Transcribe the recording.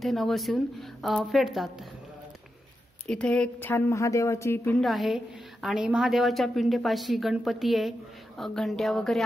इथे नवस येऊन फेडतात. इथे एक छान महादेवाची पिंड आहे आणि महादेवाच्या पिंडेपाशी गणपती आहे, घंट्या वगैरे.